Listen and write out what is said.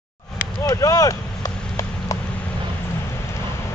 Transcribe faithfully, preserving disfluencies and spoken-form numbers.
Come on, Josh.